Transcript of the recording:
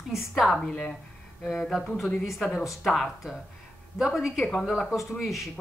instabile dal punto di vista dello start. Dopodiché, quando la costruisci,